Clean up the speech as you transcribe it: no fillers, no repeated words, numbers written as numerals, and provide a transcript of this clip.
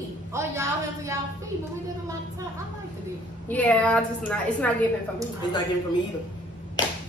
Or y'all hands on y'all feet, but we did a lot of time. I like to do. Yeah, I just not. It's not giving for me. It's not giving for me either.